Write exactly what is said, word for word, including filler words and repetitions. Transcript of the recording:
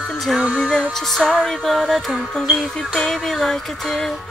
You can tell me that you're sorry, but I don't believe you, baby, like I did.